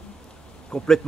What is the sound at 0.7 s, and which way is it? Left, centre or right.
Speech, centre.